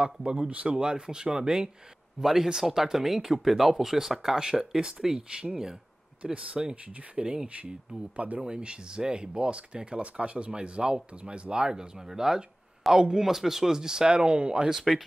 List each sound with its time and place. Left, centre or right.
0.0 s speech: right
2.2 s speech: centre
6.3 s speech: right
8.4 s speech: right
14.8 s speech: centre